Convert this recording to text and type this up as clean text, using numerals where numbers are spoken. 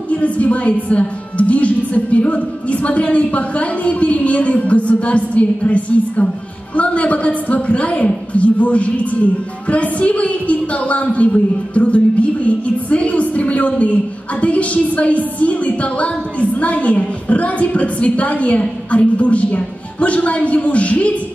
И развивается, движется вперед, несмотря на эпохальные перемены в государстве российском. Главное богатство края – его жители. Красивые и талантливые, трудолюбивые и целеустремленные, отдающие свои силы, талант и знания ради процветания Оренбуржья. Мы желаем ему жить.